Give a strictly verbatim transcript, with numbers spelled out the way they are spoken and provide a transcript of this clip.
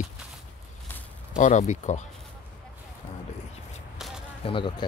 Arabika. Kábé. Így. Ja, meg a.